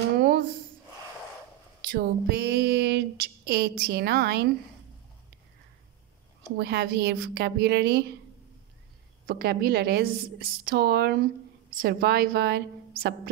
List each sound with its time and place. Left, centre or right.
1.9 s a sound: right
6.5 s a woman's voice: right
9.2 s a woman's voice: right